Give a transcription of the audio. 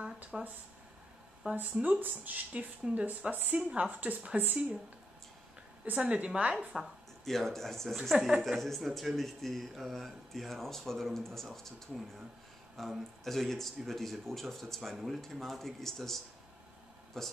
Was Nutzenstiftendes, was Sinnhaftes passiert. Ist ja nicht immer einfach. Ja, das ist natürlich die Herausforderung, das auch zu tun. Ja. Also jetzt über diese Botschafter 2.0-Thematik ist das, was